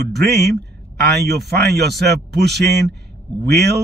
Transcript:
Dream and you find yourself pushing wheel.